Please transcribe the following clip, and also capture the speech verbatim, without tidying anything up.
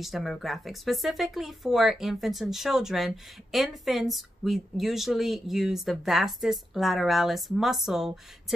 Demographic. Specifically for infants and children, infants, we usually use the vastus lateralis muscle to